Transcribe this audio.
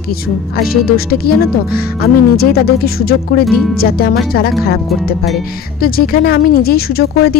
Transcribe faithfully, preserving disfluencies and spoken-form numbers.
কিছু। আর সেই দোষটা কি জানো তো, আমি নিজেই তাদেরকে সুযোগ করে দিই যাতে আমার তারা খারাপ করতে পারে। তো যেখানে আমি নিজেই সুযোগ করে দিই।